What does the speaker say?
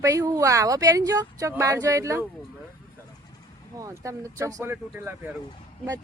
પછી હું આવો પહેરીને જો ચોક બહાર જો એટલે. હા, તમને ચંપલે તૂટેલા પહેરવું.